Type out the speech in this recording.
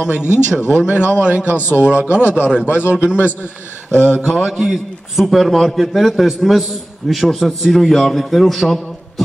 Ամեն ինչը, որ մեր համար այնքան սովորական է դառել, բայց որ գնում ես քաղաքի սուպերմարկետները, տեսնում ես ինչ-որ սենց սիրուն յառլիկներով շան։